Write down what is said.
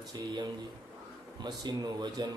છે EMG મશીનનું વજન.